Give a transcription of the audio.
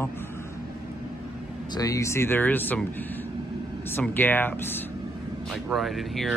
So you see there is some gaps, like right in here.